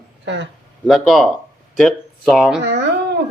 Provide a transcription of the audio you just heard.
ค่ะ แล้วก็72 อ้าว